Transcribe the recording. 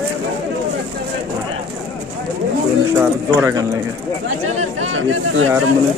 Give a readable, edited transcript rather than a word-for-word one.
Ko'rinishlari zo'r ekan lekin. 7,5 million.